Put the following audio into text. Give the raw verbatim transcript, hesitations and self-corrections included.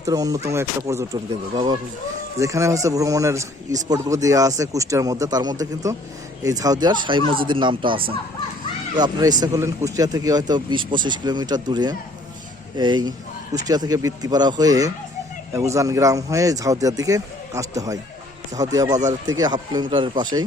অন্যতম একটা পর্যটন কেন্দ্র বাবা, যেখানে হচ্ছে ভ্রমণের স্পটগুলো দেওয়া আছে কুষ্টিয়ার মধ্যে, তার মধ্যে কিন্তু এই ঝাউদিয়ার শাহী মসজিদের নামটা আছে। তো আপনারা ইচ্ছা করলেন কুষ্টিয়া থেকে হয়তো বিশ পঁচিশ কিলোমিটার দূরে এই কুষ্টিয়া থেকে বৃত্তিপাড়া হয়ে উজান গ্রাম হয়ে ঝাউদিয়ার দিকে আসতে হয়। ঝাউদিয়া বাজার থেকে হাফ কিলোমিটারের পাশেই।